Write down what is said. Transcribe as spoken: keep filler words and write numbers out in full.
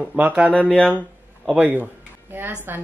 Makanan yang apa ini? Ya, standar.